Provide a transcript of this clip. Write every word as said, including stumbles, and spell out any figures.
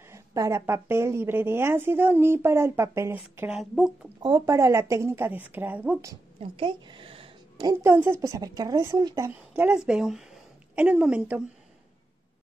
Para papel libre de ácido ni para el papel scrapbook o para la técnica de scrapbooking, ¿ok? Entonces, pues a ver qué resulta. Ya las veo en un momento.